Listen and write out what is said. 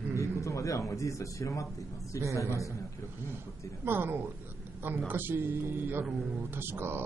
いうことまではもう事実として広まっていますし、裁判所の記録にも残っている。まあ、昔、確か。